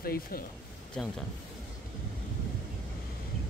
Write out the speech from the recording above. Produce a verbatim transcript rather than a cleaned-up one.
这一侧这样转。